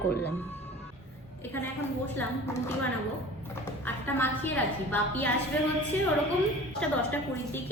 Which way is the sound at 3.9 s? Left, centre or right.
Centre.